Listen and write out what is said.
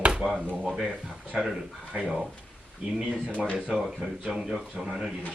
농업에 박차를 가하여 인민생활에서 결정적 전환을 이루고.